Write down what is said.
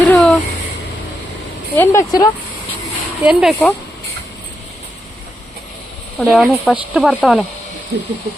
ಚಿರು, ಏನು ಬೇಕು? ಚಿರು, ಏನು ಬೇಕು? ನೋಡಿ, ಅವನಿಗೆ ಫಸ್ಟ್ ಬರ್ತಾವನೆ.